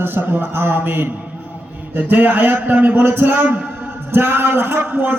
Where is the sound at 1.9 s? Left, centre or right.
Right.